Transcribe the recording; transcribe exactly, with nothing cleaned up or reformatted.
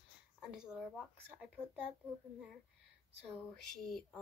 And his litter box. I put that poop in there so he.